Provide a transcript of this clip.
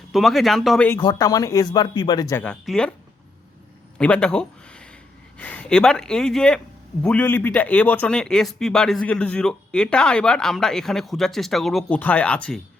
তোমাকে জানতে হবে এই ঘরটা মানে এস বার পি বারের জায়গা। ক্লিয়ার? এবার দেখো, এবার এই যে বুলীয় লিপিটা এ বচনে S P bar is equal to 0, এটা এবার আমরা এখানে খোঁজার চেষ্টা করব কোথায় আছে।